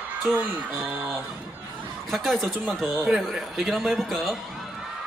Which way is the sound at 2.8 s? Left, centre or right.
Centre.